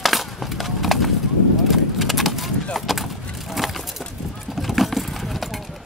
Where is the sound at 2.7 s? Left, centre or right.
Centre.